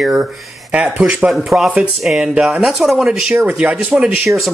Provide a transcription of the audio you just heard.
Here at Push Button Profits, and that's what I wanted to share with you. I just wanted to share some